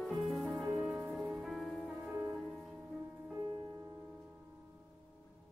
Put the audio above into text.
(no speech)